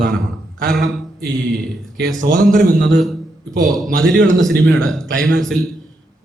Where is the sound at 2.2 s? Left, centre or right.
Right.